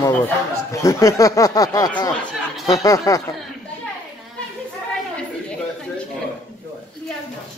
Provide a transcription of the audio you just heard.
My word.